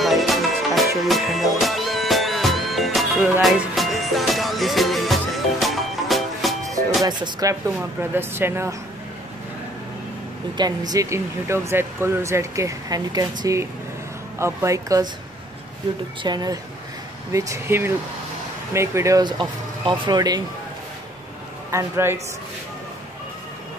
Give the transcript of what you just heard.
Bike is actually handle. So guys, this is Interceptor. So guys, subscribe to my brother's channel. You can visit in YouTube Z Kollur ZK and you can see a biker's YouTube channel, which he will make videos of off-roading and rides.